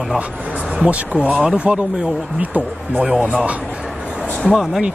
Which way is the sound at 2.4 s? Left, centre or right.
Right.